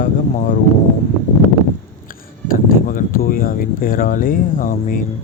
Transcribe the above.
மாறுவோம். தந்தை, மகன், தூயாவின் பெயராலே ஆமீன்.